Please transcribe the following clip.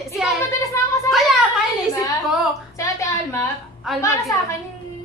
Ikaw madalas na ako kasama. Kaya nga, inisip ko. Si Ate Alma, para sa Alma Aguilar. akin,